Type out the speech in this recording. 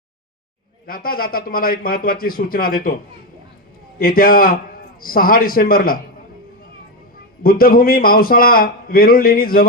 जाता जाता तुम्हाला एक महत्वाची सूचना देतो. येत्या 6 डिसेंबरला बुद्धभूमी मावसाळा वेरूळ लेणी जवळ.